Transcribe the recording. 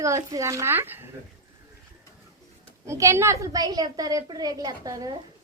కావచ్చు అన్న. ఇంకెన్నో అసలు పైకి లేపుతారు, ఎప్పుడు రేకులు వేస్తారు?